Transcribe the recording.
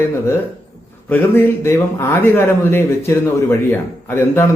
പറയുന്നത് പ്രകൃതിയിൽ ദൈവം ആദ്യകാലം മുതലേ വെച്ചിരുന്ന ഒരു വഴിയാണ്. അതെന്താണെന്ന്